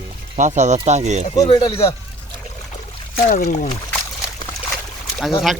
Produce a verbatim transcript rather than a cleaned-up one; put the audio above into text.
পাঁচ হাজার টাকা। করবে এটা লিজা। আচ্ছা।